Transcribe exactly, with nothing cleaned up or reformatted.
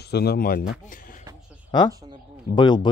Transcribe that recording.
Все нормально. А? Был, был.